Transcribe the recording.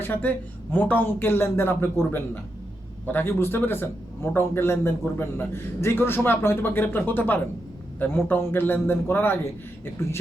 সাথে মোটা অঙ্কের লেনদেন আপনি করবেন না। কথা কি বুঝতে পেরেছেন? মোটা অঙ্কের লেনদেন করবেন না। যে কোনো সময় আপনি হয়তো বা গ্রেপ্তার হতে পারেন। তাই মোটা অঙ্কের লেনদেন করার আগে একটু হিসাব।